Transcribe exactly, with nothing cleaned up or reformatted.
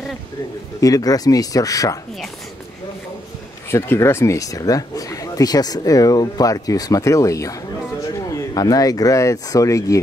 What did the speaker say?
Или гроссмейстерша? Нет. Все-таки гроссмейстер, да? Ты сейчас э, партию смотрела ее? Она играет с Олей Гирей.